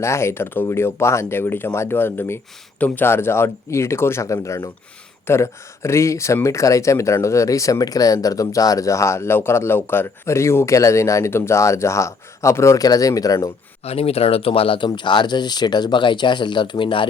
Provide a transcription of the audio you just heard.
आहे, तर तो व्हिडिओ पहा आणि त्या व्हिडिओच्या माध्यमातून तुम्ही तुमचा अर्ज एडिट करू शकता मित्रांनो. तर रिसबमिट करायचा आहे मित्रांनो. तर रिसबमिट केल्यानंतर तुमचा अर्ज हा लवकरात लवकर रिव्ह्यू केला जाईल आणि तुमचा अर्ज हा अप्रूव्ह केला जाईल मित्रांनो. आणि मित्रांनो, तुम्हाला तुमच्या अर्जाचे स्टेटस बघायचे असेल तर तुम्ही नारी.